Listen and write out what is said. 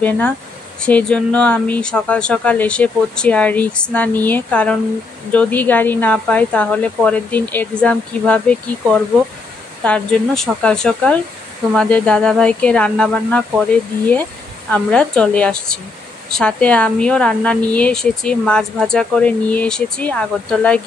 না, সেই জন্য আমি সকাল সকাল এসে পড়ছি আর রিস্ক না নিয়ে, কারণ যদি গাড়ি না পাই তাহলে পরের দিন এক্সাম কিভাবে কি করব, তার জন্য সকাল সকাল তোমাদের দাদাভাইকে রান্নাবান্না করে দিয়ে আমরা চলে আসছি। সাথে আমিও রান্না নিয়ে এসেছি, মাছ ভাজা করে নিয়ে এসেছি আগরতলায়।